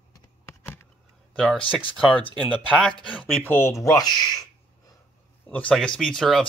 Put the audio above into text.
There are 6 cards in the pack. We pulled Rush. Looks like a speedster of